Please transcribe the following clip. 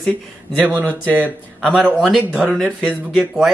যেমন হচ্ছে আমার অনেক ধরনের ফেসবুকে।